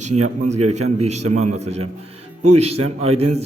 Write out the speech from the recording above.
İçin yapmanız gereken bir işlemi anlatacağım. Bu işlem aileniz